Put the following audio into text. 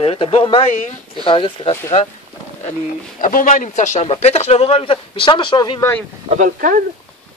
הבור מים, סליחה רגע, סליחה, סליחה, הבור מים נמצא שם, הפתח של הבור מים נמצא, משם שואבים מים, אבל כאן.